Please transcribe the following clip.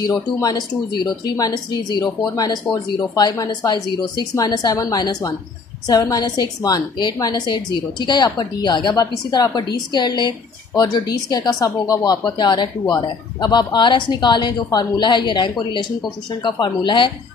0, 2 minus 2 0, 3 minus 3 0, 4 minus 4 0, 5 minus 5 0, 6 minus 7 minus 1, 7 minus 6 1, 8 minus 8 0। ठीक है, ये आपका डी आ गया। अब आप इसी तरह आपका डी स्क्वायर लें और जो डी स्क्वायर का सम होगा वो आपका क्या आ रहा है, 2 आ रहा है। अब आप RS निकालें, जो फार्मूला है ये rank correlation coefficient का फार्मूला है।